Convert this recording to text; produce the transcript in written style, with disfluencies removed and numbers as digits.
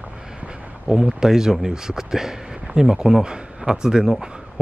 思った以上に薄くて、今この厚手の。